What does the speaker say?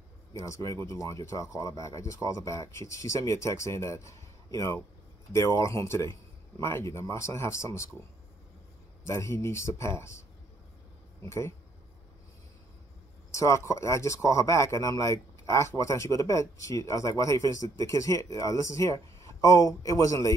You know, I was going to go do laundry until I call her back. I just called her back. She sent me a text saying that, you know, they're all home today. Mind you, now my son has summer school that he needs to pass. Okay? So I just call her back, and I'm like, I asked her what time she go to bed. I was like, what time you finish the kids here? Alyssa's here. Oh, it wasn't late.